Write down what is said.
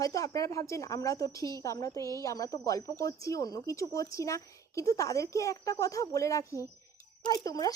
হয়তো আপনারা ভাবছেন আমরা তো ঠিক, আমরা তো এই, আমরা তো গল্প করছি, অন্য কিছু করছি না, কিন্তু তাদেরকে একটা কথা বলে রাখি, ভাই তোমরা।